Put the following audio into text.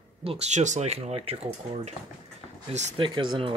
Looks just like an electrical cord. As thick as an